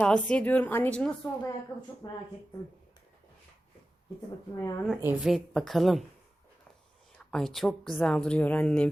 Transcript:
Tavsiye ediyorum. Anneciğim, nasıl oldu ayakkabı, çok merak ettim. Getir bakayım ayağını. Evet, bakalım. Ay, çok güzel duruyor annem.